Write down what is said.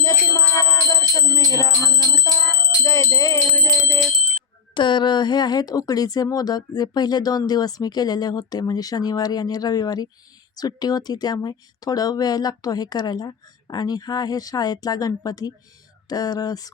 तुम्हारा दर्शन मेरा मन रमता, जय देव जय देव. तर हे आहेत उकडीचे मोदक, जे पहिले 2 दिवस मी केलेले होते, म्हणजे शनिवारी आणि रविवारी सुट्टी होती, त्यामुळे थोडं वेळ लागतो हे करायला. आणि हा आहे शाळेतला गणपती. तर.